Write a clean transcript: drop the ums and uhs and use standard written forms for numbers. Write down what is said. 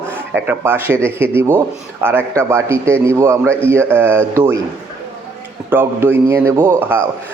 একটা পাশে রেখে দিব। আর একটা বাটিতে নিব আমরা দই, টক দই নিয়ে নেব।